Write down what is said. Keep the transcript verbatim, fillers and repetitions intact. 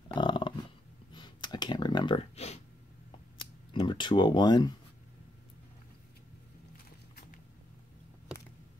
Um, I can't remember. Number two oh one.